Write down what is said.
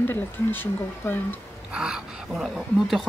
Lakini shingo upande. Ah,